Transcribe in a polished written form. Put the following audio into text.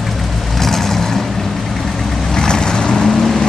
(no speech)